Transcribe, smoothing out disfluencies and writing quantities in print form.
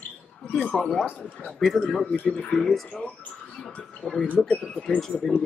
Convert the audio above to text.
We're doing quite well, better than what we did a few years ago. But we look at the potential of India.